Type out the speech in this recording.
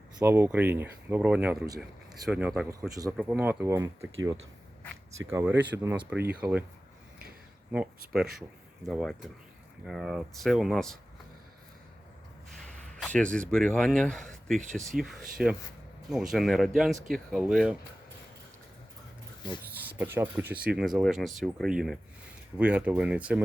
Слава Україні! Доброго дня, друзі! Сьогодні отак от хочу запропонувати вам такі от цікаві речі до нас приїхали. Ну, спершу давайте. Це у нас ще зі зберігання тих часів, ще, ну, вже не радянських, але, ну, з початку часів незалежності України виготовлений. Це